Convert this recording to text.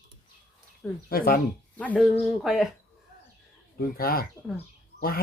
ในฝัน มาดึงข่อย ดึงขา ว่า